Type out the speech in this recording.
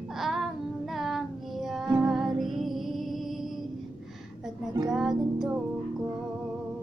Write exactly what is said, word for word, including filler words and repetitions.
Ang nangyari at nagaganto ko.